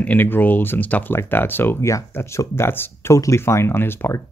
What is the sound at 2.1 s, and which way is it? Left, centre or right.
Speech, left.